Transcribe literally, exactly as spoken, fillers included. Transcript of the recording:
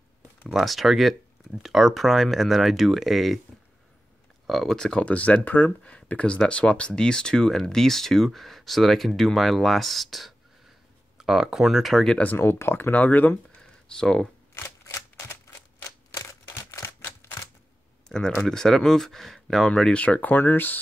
Last target, R prime, and then I do a, uh, what's it called, the Z perm, because that swaps these two and these two so that I can do my last uh, corner target as an old Pochman algorithm. So, and then undo the setup move. Now I'm ready to start corners.